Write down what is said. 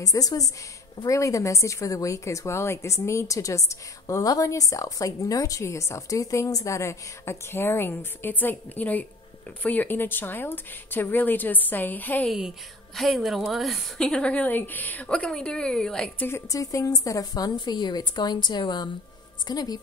This was really the message for the week as well, like this need to just love on yourself, like nurture yourself, do things that are caring. It's like, you know, for your inner child to really just say, hey, hey, little one, you know, like, what can we do? Like, do things that are fun for you. It's going to be